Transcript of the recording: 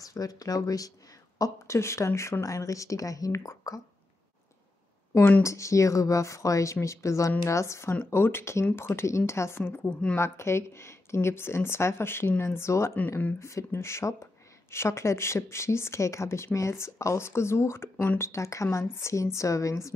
Das wird, glaube ich, optisch dann schon ein richtiger Hingucker. Und hierüber freue ich mich besonders von Oat King Proteintassenkuchen Mug Cake. Den gibt es in zwei verschiedenen Sorten im Fitness-Shop. Chocolate Chip Cheesecake habe ich mir jetzt ausgesucht und da kann man 10 Servings